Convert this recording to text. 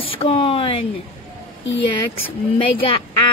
Gone EX Mega.